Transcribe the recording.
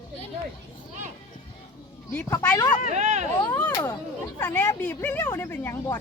บีบเข้าไปลูก โอ้ แต่แน่บีบเร็วๆเนี่ยเป็นหยังบอด